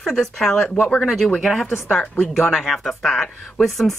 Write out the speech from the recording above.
For this palette, what we're gonna do, we're gonna have to start with some